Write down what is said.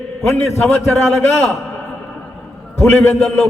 కొన్ని సంవత్సరాలుగా పులివెందుల్లో.